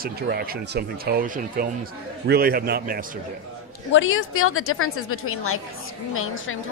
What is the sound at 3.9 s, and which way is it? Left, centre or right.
A woman's voice, left.